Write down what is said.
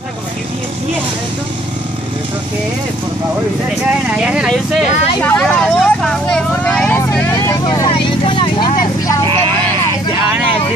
Como que bien vieja eso. ¿Pero eso qué es? Por favor, ¿ustedes qué hacen ahí? ¿Qué hacen ahí ustedes? Ay, por favor, por favor, ahí con la Virgen del Pilar. Ya van a decir.